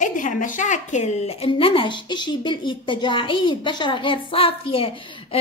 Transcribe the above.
عندها مشاكل النمش، إشي بالايد، تجاعيد، بشرة غير صافية.